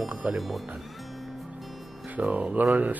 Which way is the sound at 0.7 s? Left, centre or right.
Centre.